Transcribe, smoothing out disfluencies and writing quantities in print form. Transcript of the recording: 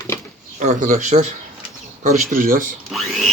Arkadaşlar, karıştıracağız.